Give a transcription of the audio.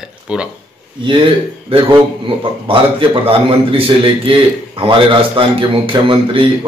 पूरा। ये देखो, भारत के प्रधानमंत्री से लेके हमारे राजस्थान के मुख्यमंत्री।